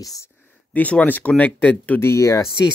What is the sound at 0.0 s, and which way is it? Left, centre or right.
Speech, centre.